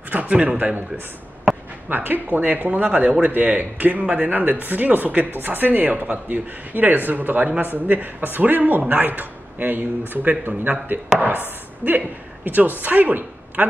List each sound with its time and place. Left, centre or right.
0.1 s a man's voice: right
1.9 s speech: right
12.4 s a woman's voice: right